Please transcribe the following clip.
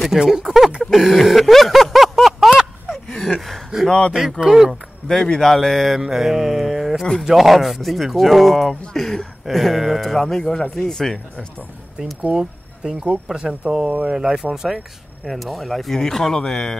Tim Cook. No, Tim Cook. David Allen. Steve Jobs, Tim Steve Cook. Jobs. Nuestros amigos aquí. Sí, esto. Tim Cook presentó el iPhone 6, no, el iPhone. Y dijo lo de.